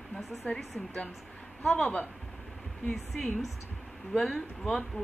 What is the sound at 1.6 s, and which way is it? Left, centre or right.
Speech, centre.